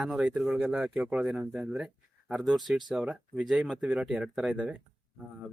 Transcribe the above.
ನಾನು ರೈತರುಗಳಿಗೆಲ್ಲ ಕೇಳ್ಕೊಳ್ಳೋದೇನಂತಂದರೆ, ಅರ್ಧೂರ್ ಸೀಡ್ಸ್ ಅವರ ವಿಜಯ್ ಮತ್ತು ವಿರಾಟ್ ಎರಡು ಥರ ಇದ್ದಾವೆ.